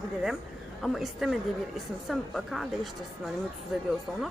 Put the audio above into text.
Ama istemediği bir isimse mutlaka değiştirsin. Hani mutsuz ediyorsa onu.